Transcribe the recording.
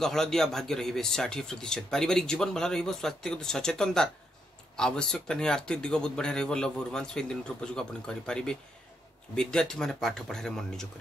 ହଳଦିଆ, ଭାଗ୍ୟ ରହିବେ 60%। ପାରିବାରିକ ଜୀବନ ଭଲ ରହିବ, ସ୍ୱାସ୍ଥ୍ୟଗତ ସଚେତନତା ଆବଶ୍ୟକତା ନାହିଁ। ଆର୍ଥିକ ଦିଗ ବହୁତ ବଢ଼ିଆ ରହିବ। ଲଭ୍ ରୋମାନ୍ସ ପାଇଁ ଦିନର ଉପଯୋଗ ଆପଣ କରିପାରିବେ। ବିଦ୍ୟାର୍ଥୀମାନେ ପାଠ ପଢ଼ାରେ ମନୋନିଯୋଗ।